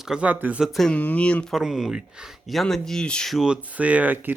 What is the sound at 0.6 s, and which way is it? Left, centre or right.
Speech, centre.